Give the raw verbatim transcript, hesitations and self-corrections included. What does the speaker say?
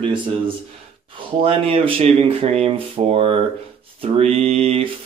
Produces plenty of shaving cream for three,